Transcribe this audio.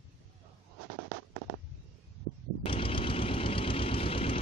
(no speech)